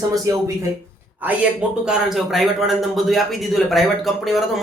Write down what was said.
સમસ્યા ઊભી થઈ. આ એક મોટું કારણ છે. પ્રાઇવેટ વાળાને તમે બધું આપી દીધું એટલે પ્રાઇવેટ કંપની વાળા તો.